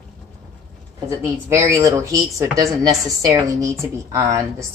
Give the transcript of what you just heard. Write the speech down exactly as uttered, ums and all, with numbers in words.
'Cause it needs very little heat, so it doesn't necessarily need to be on the